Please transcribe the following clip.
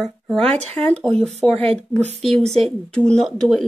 right hand or your forehead. Refuse it. Do not do it.